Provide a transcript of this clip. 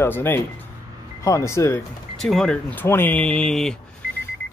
2008 Honda Civic, 220.